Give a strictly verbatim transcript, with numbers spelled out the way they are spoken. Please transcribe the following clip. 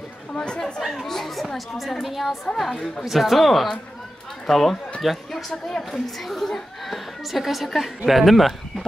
Ama sen, sen güçlüsün aşkım, sen beni alsana kucağına Sırtıma mı? falan. Tamam, gel. Yok, şaka yaptım sevgilim. Şaka şaka. Beğendin mi?